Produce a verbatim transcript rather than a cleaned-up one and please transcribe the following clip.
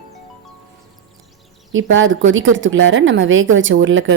இப்போ அது கொதிக்கிறதுக்குள்ளார நம்ம வேக வச்ச உருளைக்கிழங்கு.